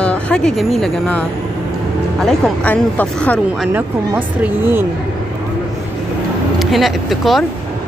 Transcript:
حاجة جميلة يا جماعة، عليكم أن تفخروا أنكم مصريين. هنا ابتكار.